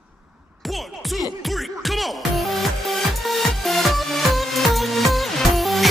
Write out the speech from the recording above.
1, 2, 3, come on!